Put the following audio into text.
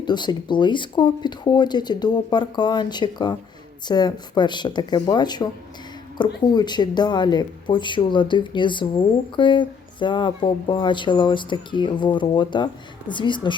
Досить близько підходять до парканчика. Це вперше таке бачу. Крокуючи далі, почула дивні звуки та побачила ось такі ворота. Звісно,